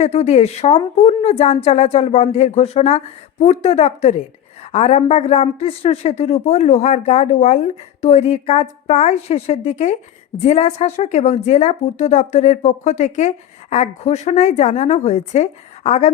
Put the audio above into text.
সেতু দিয়ে সম্পূর্ণ যান চলাচল বন্ধের ঘোষণা পূর্ত দপ্তরের। আরামবাগ রামকৃষ্ণ সেতুর উপর লোহার গার্ড ওয়াল তৈরির কাজ প্রায় শেষের দিকে। জেলা শাসক এবং জেলা পূর্ত দপ্তরের পক্ষ থেকে এক ঘোষণায় জানানো হয়েছে, আগামী